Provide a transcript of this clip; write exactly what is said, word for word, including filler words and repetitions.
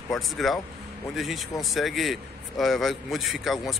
Portes Grau, onde a gente consegue, uh, vai modificar algumas